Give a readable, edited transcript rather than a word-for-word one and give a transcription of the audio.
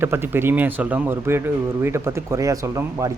பற்றி பெருமையாக சொல்கிறோம், ஒரு வீட்டை பற்றி குறையாக சொல்கிறோம். வாடி.